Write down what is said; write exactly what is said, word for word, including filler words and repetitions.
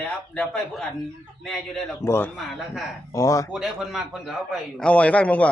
เดี๋ยวไปผู้อันแน่อยู่ได้แล้ว บ่ เพิ่นมาราคา อ๋อ ผู้ใดเพิ่นมากเพิ่นก็เอาไปอยู่ เอาไว้ฟังเบิ่งพ่อ.